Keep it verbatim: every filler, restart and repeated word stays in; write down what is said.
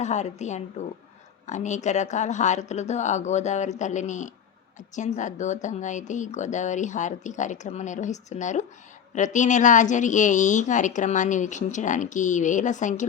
హారతి అంటూ అనేక రకాల హారతులతో ఆ గోదావరి తల్లిని అత్యంత అద్భుతంగా అయితే ఈ గోదావరి హారతి కార్యక్రమం నిర్వహిస్తున్నారు. ప్రతి నెల జరిగే ఈ కార్యక్రమాన్ని వీక్షించడానికి వేల సంఖ్యలో.